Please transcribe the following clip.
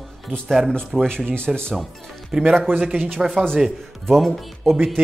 dos términos para o eixo de inserção. Primeira coisa que a gente vai fazer, vamos obter